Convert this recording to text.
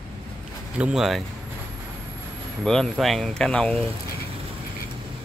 Đúng rồi. Bữa anh có ăn cá nâu.